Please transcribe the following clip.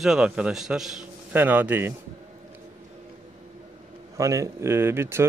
Güzel arkadaşlar. Fena değil. Hani bir tır.